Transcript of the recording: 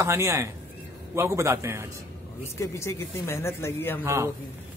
कहानियां हैं वो आपको बताते हैं आज, और उसके पीछे कितनी मेहनत लगी है हम लोगों की।